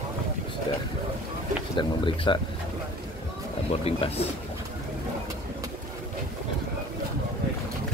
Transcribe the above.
Sudah sedang memeriksa boarding pass.